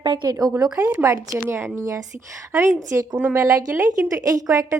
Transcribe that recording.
Packet, ওগুলো খাই আর বাড়ির জন্য নিয়ে আসি। আমি যে কোনো মেলায় গেলেই কিন্তু এই কয়েকটা।